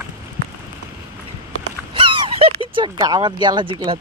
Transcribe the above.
गावात गेला चिखलात.